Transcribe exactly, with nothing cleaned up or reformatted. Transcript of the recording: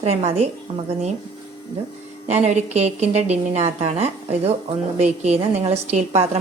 ഇത്രയും മതി. നമുക്ക് നീ ഇത് ഞാനൊരു കേക്കിന്റെ ടിന്നിനകത്താണ് ഇത് ഒന്ന് ബേക്ക് ചെയ്യുന്നത്. നിങ്ങൾ സ്റ്റീൽ പാത്രം.